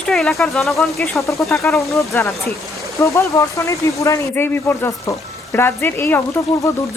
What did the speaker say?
এলাকার জনগণকে সতর্ক থাকার অনুরোধ জানাচ্ছি। প্রবল বর্ষণে ত্রিপুরা নিজেই বিপর্যস্ত। রাজ্যের এই অভূতপূর্ব দুর্যোগ।